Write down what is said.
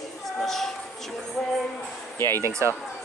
It's much cheaper. Yeah, you think so?